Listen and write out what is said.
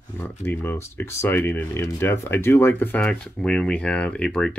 Not the most exciting and in-depth. I do like the fact when we have a breakdown.